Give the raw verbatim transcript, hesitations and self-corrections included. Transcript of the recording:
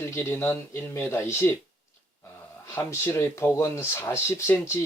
길이는 일 미터 이십, 어, 함실의 폭은 사십 센티미터.